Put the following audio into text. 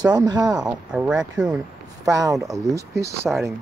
Somehow, a raccoon found a loose piece of siding,